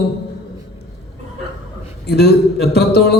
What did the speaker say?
ഇത് എത്രത്തോളം.